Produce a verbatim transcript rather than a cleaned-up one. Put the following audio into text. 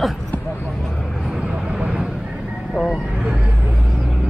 Oh.